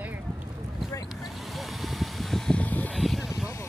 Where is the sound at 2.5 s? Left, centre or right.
Left.